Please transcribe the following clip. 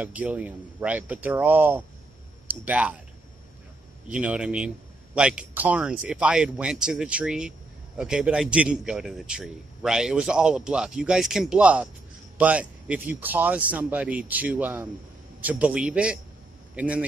Gilliam, right? But they're all bad. You know what I mean? Like Carnes, if I had went to the tree, okay, but I didn't go to the tree, right? It was all a bluff. You guys can bluff, but if you cause somebody to believe it, and then they